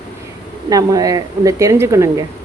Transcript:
நம்ம ஒன்று தெரிஞ்சுக்கணுங்க.